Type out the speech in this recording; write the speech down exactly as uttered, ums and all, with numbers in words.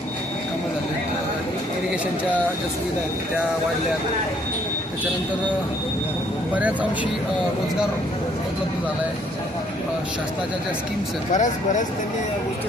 कामं झाले आहेत. इरिगेशनच्या ज्या सुविधा आहेत त्या वाढल्या आहेत. त्याच्यानंतर बऱ्याच अंशी अ, रोजगार उपलब्ध झाला आहे. शासनाच्या ज्या स्कीम्स आहेत. बऱ्याच बऱ्याच त्यांनी गोष्टी.